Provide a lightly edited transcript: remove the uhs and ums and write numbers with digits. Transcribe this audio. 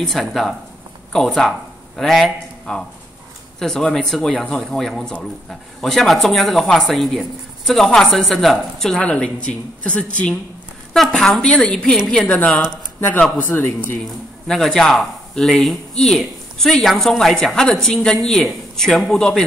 层的构造，对不对？好，这时候没吃过洋葱，也看过洋葱走路啊。我现在把中央这个画深一点，这个画深深的，就是它的鳞茎，这是茎。那旁边的一片一片的呢，那个不是鳞茎，那个叫鳞叶。所以洋葱来讲，它的茎跟叶全部都变。